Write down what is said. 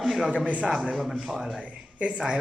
นี่เราจะไม่ทราบเลยว่ามันเพราะอะไรเอ๊ะสาย